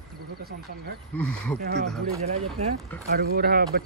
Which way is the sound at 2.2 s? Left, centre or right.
Right.